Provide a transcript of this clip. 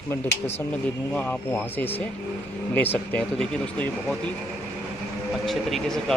मैं डिस्क्रिप्शन में दे दूँगा, आप वहाँ से इसे ले सकते हैं। तो देखिए दोस्तों, ये बहुत ही अच्छे तरीके से।